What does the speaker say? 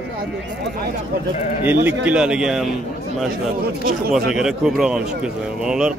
50 kiloligi ham mana shular chiqib qolsa kerak, ko'proq ham chiqib ketsa. Mana ular.